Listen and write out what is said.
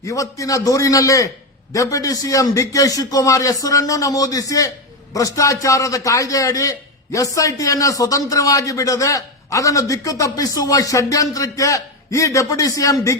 ಇವತ್ತಿನ ದೂರಿನಲ್ಲಿ deputy CM DK Shivakumar ಹೆಸರನ್ನು ನಮೂದಿಸಿ ಭ್ರಷ್ಟಾಚಾರದ ಕಾಯ್ದೆ ಅಡಿ ಎಸ್ಐಟಿಯನ್ನು ಸ್ವತಂತ್ರವಾಗಿ ಬಿಡದೆ ಅದನ್ನು ದಿಕ್ಕು ತಪ್ಪಿಸುವ ಷಡ್ಯಂತ್ರಕ್ಕೆ ಈ deputy CM D.